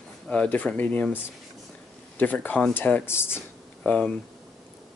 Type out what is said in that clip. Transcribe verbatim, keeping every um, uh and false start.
Uh, different mediums, different contexts. Um,